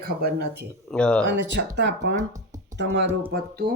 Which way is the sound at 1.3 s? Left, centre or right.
Right.